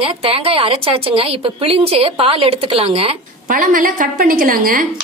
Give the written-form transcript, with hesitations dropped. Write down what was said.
தேங்காய் அரைச்சாச்சுங்க. இப்ப பிழிஞ்சு பால் எடுத்துக்கலாங்க. பழமெல்லாம் கட் பண்ணிக்கலாங்க.